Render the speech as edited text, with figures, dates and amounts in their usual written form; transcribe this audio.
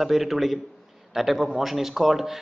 പേരിട്ട് വിളിക്കും. That type of motion is called.